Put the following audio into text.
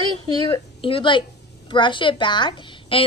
He would like brush it back and